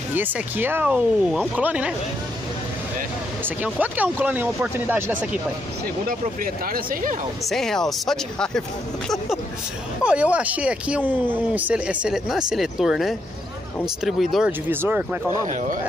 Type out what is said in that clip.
E esse aqui é um clone, né? É. Esse aqui é um... Quanto que é um clone, uma oportunidade dessa aqui, pai? Segundo a proprietária, 100 real. 100 real, só de raiva. Oh, eu achei aqui um não é seletor, né? É um distribuidor, divisor, como é que é o nome?